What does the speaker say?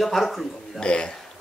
바로 그런 겁니다. 네.